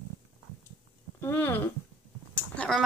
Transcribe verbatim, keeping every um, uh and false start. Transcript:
Mmm. That reminds